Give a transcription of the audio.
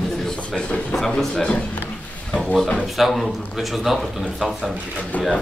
Ее поставить, сам поставил. Вот, а написал, ну, про что знал, про то написал сам в декабре.